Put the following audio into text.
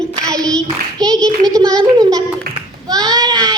आली हे गीत मी तुम्हाला म्हणून दाखवेन. बर.